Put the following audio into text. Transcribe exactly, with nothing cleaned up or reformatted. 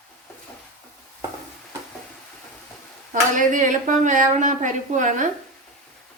അതുപോലെ ഇത് എളുപ്പം വേവണ പരിപ്പുമാണ്.